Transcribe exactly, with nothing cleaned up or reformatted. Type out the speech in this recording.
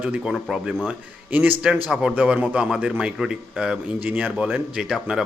যদি কোনো প্রবলেম হয়, ইনস্ট্যান্ট সাপোর্ট দেওয়ার মতো আমাদের মাইক্রোটিক ইঞ্জিনিয়ার বলেন, যেটা আপনারা।